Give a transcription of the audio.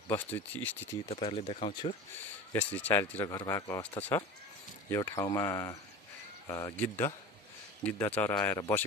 वस्तु स्थिति तपाईहरुलाई देखाउँछु। यसरी चारैतिर घर भएको अवस्था छ। यो ठाउँमा गिद्ध चरा आएर बसेको।